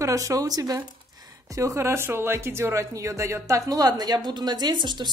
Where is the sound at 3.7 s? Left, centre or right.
Right.